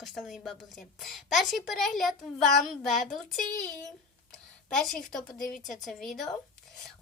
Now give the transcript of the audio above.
Безкоштовний Bubble Tea. Перший перегляд вам Bubble Tea. Перший, хто подивиться це відео.